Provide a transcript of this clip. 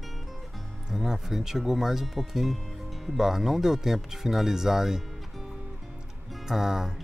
Lá na frente chegou mais um pouquinho de barro. Não deu tempo de finalizarem a